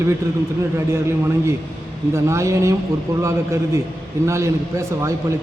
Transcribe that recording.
வீட்டிற்கும் திருநெற்று அடியார்களையும் வணங்கி இந்த நாயனையும் ஒரு பொருளாக கருதி என்னால் எனக்கு பேச வாய்ப்பளித்த.